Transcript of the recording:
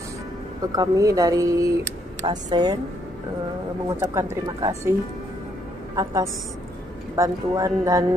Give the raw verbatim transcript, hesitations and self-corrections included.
Kami dari pasien eh, mengucapkan terima kasih atas bantuan dan.